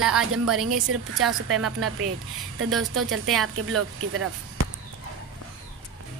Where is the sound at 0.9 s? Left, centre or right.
Right.